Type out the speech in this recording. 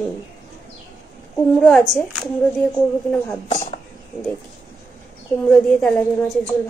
কুমড়ো আছে, কুমড়ো দিয়ে করবো কিনা ভাবছি, দেখি। কুমড়ো দিয়ে তেলাপিয়া মাছের ঝোল।